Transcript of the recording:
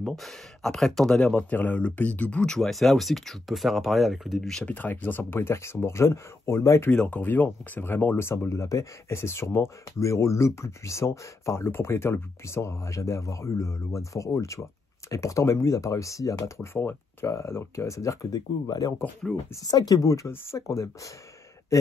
Après tant d'années à maintenir le pays debout, tu vois. Et c'est là aussi que tu peux faire un parallèle avec le début du chapitre, avec les anciens propriétaires qui sont morts jeunes. All Might, lui, il est encore vivant. Donc c'est vraiment le symbole de la paix. Et c'est sûrement le héros le plus puissant, enfin le propriétaire le plus puissant à jamais avoir eu le One for All, tu vois. Et pourtant, même lui n'a pas réussi à battre All for One, tu vois. Donc ça veut dire que Deku va aller encore plus haut. Et c'est ça qui est beau, tu vois. C'est ça qu'on aime.